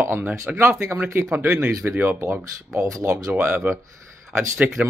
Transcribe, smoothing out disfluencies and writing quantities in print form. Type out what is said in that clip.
On this. And I think I'm going to keep on doing these video blogs or vlogs or whatever and sticking them.